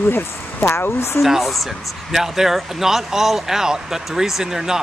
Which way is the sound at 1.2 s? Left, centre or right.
Centre.